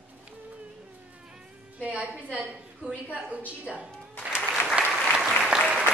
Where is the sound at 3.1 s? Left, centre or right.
Right.